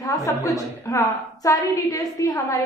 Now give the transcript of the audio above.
था, सब कुछ, हाँ, सारी डिटेल्स थी हमारे।